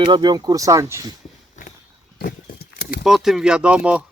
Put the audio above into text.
Robią kursanci. I po tym wiadomo,